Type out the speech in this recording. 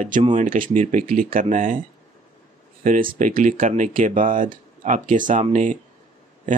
Jammu and Kashmir पे click करना है। फिर इस पे क्लिक करने के बाद आपके सामने।